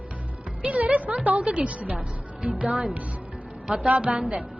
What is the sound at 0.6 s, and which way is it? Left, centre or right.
Music, right.